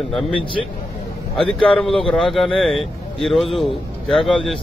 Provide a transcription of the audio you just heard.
నమ్మించి అధికారంలోకి రాగానే ఈ రోజు త్యాగాలు చేసిన.